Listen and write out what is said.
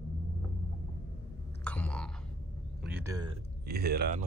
Come on. You did. You hit. I know.